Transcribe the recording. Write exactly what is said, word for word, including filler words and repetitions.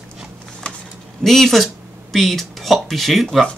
Need for Speed Hot Pursuit. We got